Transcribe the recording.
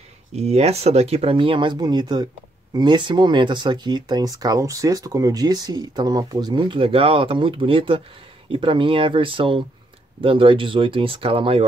E essa daqui, pra mim, é a mais bonita nesse momento. Essa aqui tá em escala 1/6, como eu disse, tá numa pose muito legal, ela tá muito bonita. E pra mim é a versão da Android 18 em escala maior.